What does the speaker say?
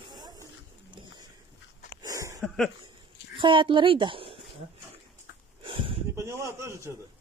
Хайаатыларый да? Не поняла тоже что-то?